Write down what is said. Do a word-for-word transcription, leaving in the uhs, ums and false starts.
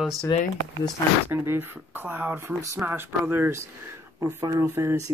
Today. This time it's going to be for Cloud from Smash Brothers or Final Fantasy.